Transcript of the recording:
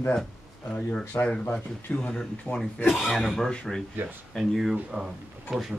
That you're excited about your 225th anniversary. Yes. And you, of course, are